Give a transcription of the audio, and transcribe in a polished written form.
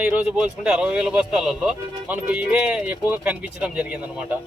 ఈ రోజు పోల్చుకుంటే 60,000 బస్తాలలో మనకు ఇవే ఎక్కువగా కనిపించడం జరిగింది అనమాట.